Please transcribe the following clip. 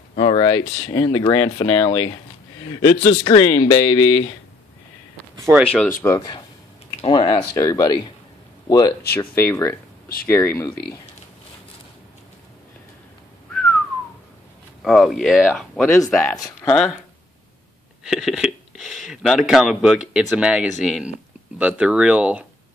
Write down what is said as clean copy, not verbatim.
Alright, and the grand finale. It's a Scream, baby! Before I show this book, I want to ask everybody, what's your favorite scary movie? Oh yeah, what is that, huh? Not a comic book, it's a magazine, but the real